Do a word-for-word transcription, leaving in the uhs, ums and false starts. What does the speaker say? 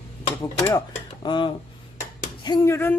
이렇게 붓고요. 어, 생률은.